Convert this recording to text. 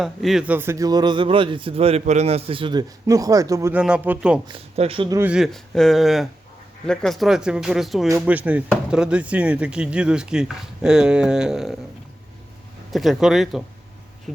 І це все діло розібрати, і ці двері перенести сюди. Ну, хай то буде на потом. Так що, друзі, для кастрації використовую обичний традиційний такий дідовський таке корито.